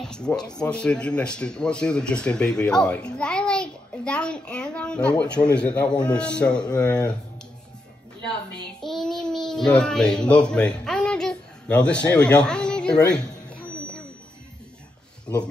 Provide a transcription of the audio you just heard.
What's the other Justin Bieber you like? I like that one and that one. Now, which one is it? That one was Love Me. Eeny, meeny, Love Me, Love Me. I'm gonna do. Now this, here we go. You ready? That one, that one. Love